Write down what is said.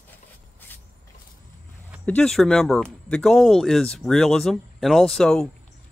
And just remember, the goal is realism and also